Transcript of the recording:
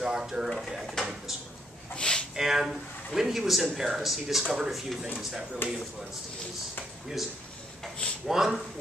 Doctor, okay, I can make this work. And when he was in Paris, he discovered a few things that really influenced his music. One